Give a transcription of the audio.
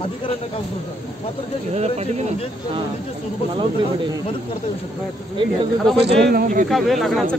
अधिकाऱ्यांना काम करतात, मात्र ज्या शेतकऱ्यांची नोंदी आहेत, त्या नोंदीच्या स्वरूपात मदत करता येऊ शकते. खरं म्हणजे इतका वेळ लागण्याचं.